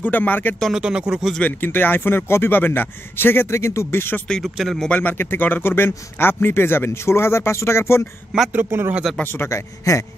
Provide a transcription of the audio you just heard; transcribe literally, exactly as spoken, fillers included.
গোটা মার্কেট তন্ন তন্ন করে খুঁজবেন, কিন্তু এই আইফোনের কপি পাবেন না। সেক্ষেত্রে কিন্তু বিশ্বস্ত YouTube channel mobile market থেকে অর্ডার করবেন, আপনি পেয়ে যাবেন ষোলো হাজার পাঁচশো টাকার ফোন মাত্র পনেরো হাজার পাঁচশো টাকায়। হ্যাঁ।